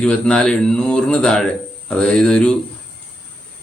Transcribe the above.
24,800-ന് താഴെ, അതായത് ഒരു